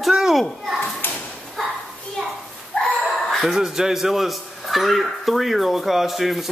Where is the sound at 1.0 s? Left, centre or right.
Left.